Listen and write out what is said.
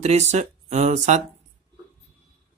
63 7.